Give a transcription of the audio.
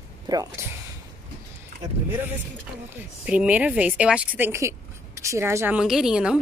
Pronto. É a primeira vez que a gente coloca isso. Primeira vez. Eu acho que você tem que tirar já a mangueirinha, não?